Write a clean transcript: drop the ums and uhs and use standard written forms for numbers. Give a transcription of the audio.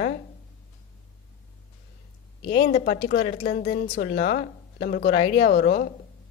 ஏன் இந்த பர்டிகுலர் இடத்துலேருந்துன்னு சொன்னால் நம்மளுக்கு ஒரு ஐடியா வரும்.